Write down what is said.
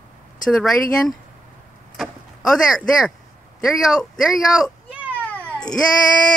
To the right again. Oh, there, there. There you go. There you go. Yeah. Yay!